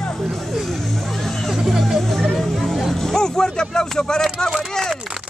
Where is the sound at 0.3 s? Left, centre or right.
Centre.